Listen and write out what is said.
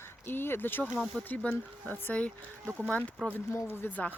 І для чого вам потрібен цей документ про відмову від захисту?